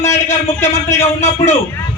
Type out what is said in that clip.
నాయుడు గారు ముఖ్యమంత్రిగా ఉన్నప్పుడు.